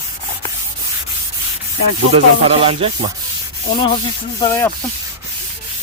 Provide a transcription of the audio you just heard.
Yani Bu da zımparalanacak mı? Onu hafif zımpara yaptım.